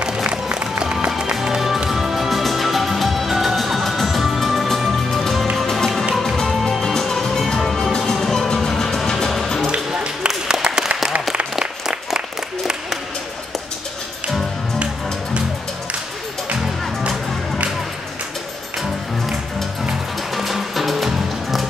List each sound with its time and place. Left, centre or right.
0.3 s music: right; by 9.7 s centre
9.9 s a sound: centre
11.8 s applause: centre
20.3 s music: centre